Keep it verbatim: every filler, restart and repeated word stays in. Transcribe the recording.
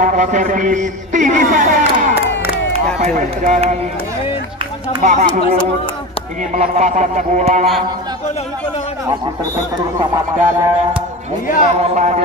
Servis tinggi sana. Apa yang terjadi? Maksud ingin melepaskan bola, masih terbentur sama dada. Iya.